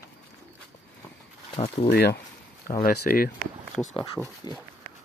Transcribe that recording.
Tatu aí, ó. Alessia aí, seus cachorros aqui.